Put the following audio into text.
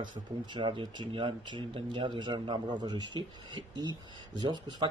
W punkcie czyli nie nadjeżdżają nam rowerzyści i w związku z faktem,